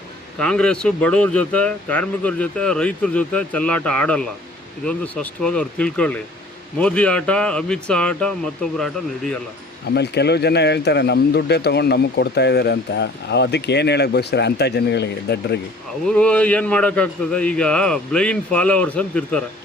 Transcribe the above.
ಕಾಂಗ್ರೆಸ್ಸು ಬಡವ್ರ ಜೊತೆ, ಕಾರ್ಮಿಕರ ಜೊತೆ, ರೈತರ ಜೊತೆ ಚೆಲ್ಲಾಟ ಆಡಲ್ಲ. ಇದೊಂದು ಸ್ಪಷ್ಟವಾಗಿ ಅವ್ರು ತಿಳ್ಕೊಳ್ಳಿ. ಮೋದಿ ಆಟ, ಅಮಿತ್ ಶಾ ಆಟ, ಮತ್ತೊಬ್ಬರ ಆಟ ನಡೆಯಲ್ಲ. ಆಮೇಲೆ ಕೆಲವು ಜನ ಹೇಳ್ತಾರೆ, ನಮ್ಮ ದುಡ್ಡೇ ತೊಗೊಂಡು ನಮಗೆ ಕೊಡ್ತಾ ಇದ್ದಾರೆ ಅಂತ. ಅದಕ್ಕೆ ಏನು ಹೇಳಕ್ಕೆ ಬಯಸ್ತಾರೆ ಅಂಥ ಜನಗಳಿಗೆ, ದಡ್ಡರಿಗೆ? ಅವರು ಏನು ಮಾಡೋಕ್ಕಾಗ್ತದೆ? ಈಗ ಬ್ಲೈಂಡ್ ಫಾಲೋವರ್ಸ್ ಅಂತ ಇರ್ತಾರೆ.